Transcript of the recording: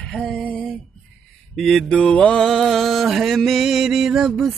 है, ये दुआ है मेरी रब।